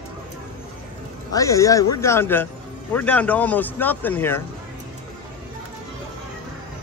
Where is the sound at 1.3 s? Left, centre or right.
Centre.